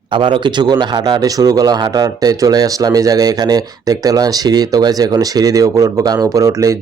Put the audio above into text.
আবারও কিছুক্ষণ হাঁটাহাঁটি শুরু করলাম, হাঁটাহাঁটতে চলে আসলাম এই জায়গায়। এখানে দেখতে পেলাম সিঁড়ি। তো গাইস এখন সিঁড়ি দিয়ে উপরে উঠবো, কারণ উপরে উঠলেই।